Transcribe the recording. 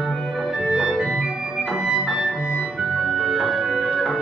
(no speech)